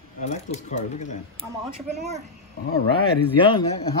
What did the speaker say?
I like those cars. Look at that. I'm an entrepreneur. All right, he's young. How